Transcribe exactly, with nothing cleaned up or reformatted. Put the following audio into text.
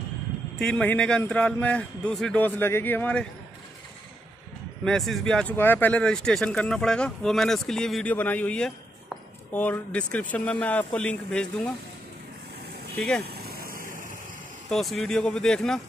तीन महीने के अंतराल में दूसरी डोज लगेगी हमारे। मैसेज भी आ चुका है, पहले रजिस्ट्रेशन करना पड़ेगा, वो मैंने उसके लिए वीडियो बनाई हुई है और डिस्क्रिप्शन में मैं आपको लिंक भेज दूंगा, ठीक है, तो उस वीडियो को भी देखना।